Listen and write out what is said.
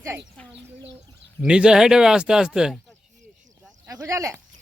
નીચે હેડ હવે આસ્તે આસ્તે. ચાલે.